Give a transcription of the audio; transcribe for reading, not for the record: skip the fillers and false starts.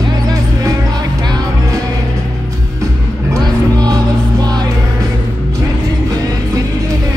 As I stared, I counted breaths from all the spires, changing things and even.